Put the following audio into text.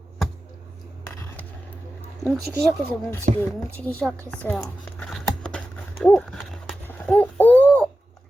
뭉치기 시작했어요. 뭉치기 시작했어요. 오! 오! 오!